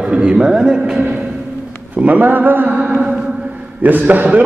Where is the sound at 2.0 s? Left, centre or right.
Right.